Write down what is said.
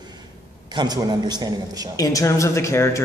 come to an understanding of the show. In terms of the character